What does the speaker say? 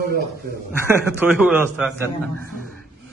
To'y bo'lyapti haqiqatdan.